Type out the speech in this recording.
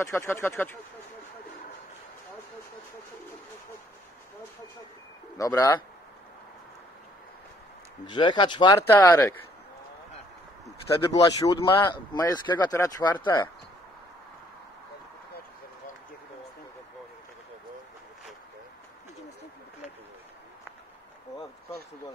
Chodź, chodź, chodź, chodź, chodź. Dobra. Grzecha czwarta, Arek. Wtedy była siódma Majewskiego, a teraz czwarta.